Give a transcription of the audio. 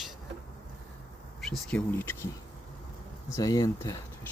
Wszystkie uliczki zajęte.